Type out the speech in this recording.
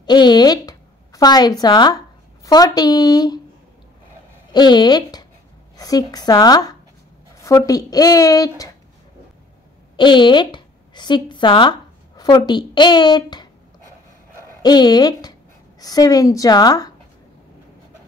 8 5 are 40, 8 6 are 48, 8 6 are 48, 8 7 are.